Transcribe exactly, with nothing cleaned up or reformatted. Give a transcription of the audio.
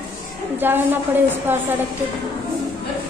जाना ना पड़े उस पार सड़क के।